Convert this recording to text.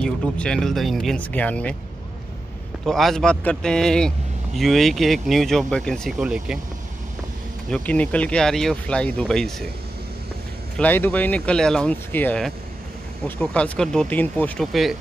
YouTube channel the Indians ज्ञान में। तो आज बात करते हैं यूएई के एक new job vacancy को लेके, जो कि निकल के आ रही है फ्लाई दुबई से। फ्लाई दुबई ने कल अनाउंस किया है उसको, खासकर 2-3 पोस्टों पे।